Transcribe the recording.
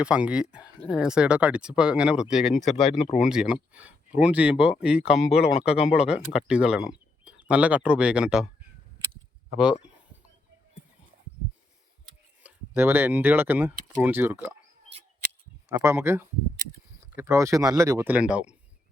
Fungi സൈഡൊക്കെ അടിച്ചിപ്പോൾ ഇങ്ങനെ വൃത്തിയാക്കി കഴിഞ്ഞ് ചെറുതായിട്ടൊന്ന് പ്രൂൺ ചെയ്യണം. പ്രൂൺ ചെയ്യുമ്പോൾ ഈ കമ്പുകൾ, ഉണക്ക കമ്പുകളൊക്കെ കട്ട് ചെയ്ത് കളയണം. നല്ല കട്ടർ ഉപയോഗിക്കണം കേട്ടോ. അപ്പോൾ ഇതേപോലെ എൻഡുകളൊക്കെ ഒന്ന് പ്രൂൺ ചെയ്ത് കൊടുക്കുക. അപ്പോൾ നമുക്ക് ഇപ്രാവശ്യം നല്ല രൂപത്തിലുണ്ടാവും.